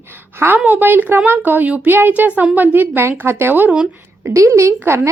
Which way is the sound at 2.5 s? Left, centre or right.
Right.